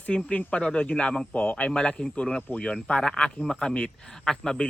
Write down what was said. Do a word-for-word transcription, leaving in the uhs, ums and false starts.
Simpleng panonood nyo lamang po ay malaking tulong na po yun para aking makamit at mabili.